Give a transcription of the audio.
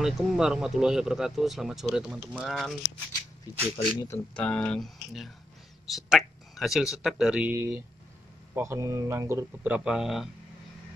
Assalamualaikum warahmatullahi wabarakatuh. Selamat sore teman-teman. Video kali ini tentang ya, stek, hasil stek dari pohon anggur beberapa.